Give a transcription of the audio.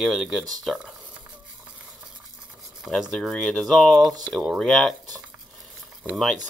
Give it a good stir. As the urea dissolves, it will react. We might